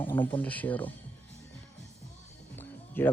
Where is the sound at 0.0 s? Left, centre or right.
Centre.